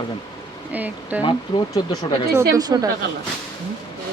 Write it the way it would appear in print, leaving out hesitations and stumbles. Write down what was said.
একটা মাত্র 1400 টাকা। 1400 টাকা।